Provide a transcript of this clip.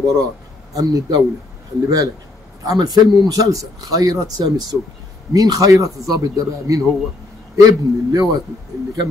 المخابرات، امن الدولة، خلي بالك اتعمل فيلم ومسلسل خيرت سامي السبكي. مين خيرت الضابط ده بقى؟ مين هو؟ ابن اللواء اللي كان.